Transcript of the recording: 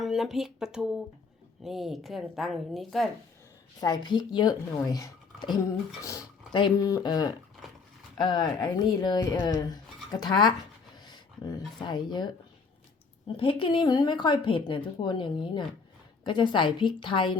น้ำพริกปลาทู นี่เครื่องตั้งอยู่นี้ก็ ใส่พริกเยอะหน่อย เต็ม เต็มไอ้นี่เลยกระทะ ใส่เยอะ พริกที่นี่มันไม่ค่อยเผ็ดนะทุกคนอย่างนี้นะก็จะใส่พริกไทย